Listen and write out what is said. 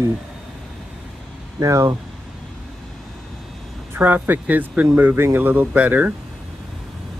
Now, traffic has been moving a little better.